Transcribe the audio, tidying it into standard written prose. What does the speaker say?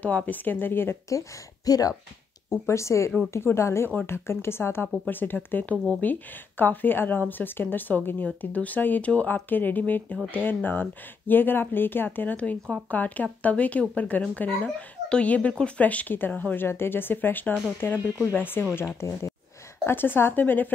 तो आप इसके अंदर ये रख के फिर आप ऊपर से रोटी को डालें और ढक्कन के साथ आप ऊपर से ढक दें तो वो भी काफ़ी आराम से उसके अंदर सोगी नहीं होती। दूसरा, ये जो आपके रेडीमेड होते हैं नान, ये अगर आप लेके आते हैं ना तो इनको आप काट के आप तवे के ऊपर गर्म करें ना तो ये बिल्कुल फ्रेश की तरह हो जाते हैं, जैसे फ्रेश नान होते हैं ना बिल्कुल वैसे हो जाते हैं। अच्छा, साथ में मैंने।